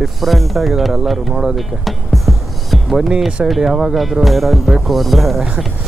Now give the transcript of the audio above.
ಡಿಫ್ರೆಂಟಾಗಿದ್ದಾರೆ ಎಲ್ಲರೂ ನೋಡೋದಕ್ಕೆ. ಬನ್ನಿ ಈ ಸೈಡ್ ಯಾವಾಗಾದರೂ ಏರಾಯಿಲ್ ಬೇಕು ಅಂದರೆ.